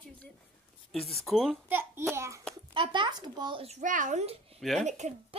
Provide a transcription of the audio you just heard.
Is this cool? Yeah. A basketball is round. Yeah. And it can.